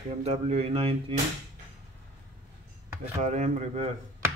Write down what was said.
BMW E90 FRM Rebirth.